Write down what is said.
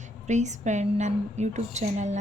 Please friend, ನನ್ನ YouTube ಚಾನಲ್ನ.